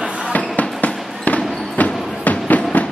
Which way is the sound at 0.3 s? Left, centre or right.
Left.